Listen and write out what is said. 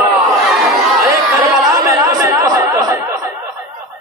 अरे करबला में।